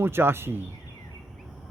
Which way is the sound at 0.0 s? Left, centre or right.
Right.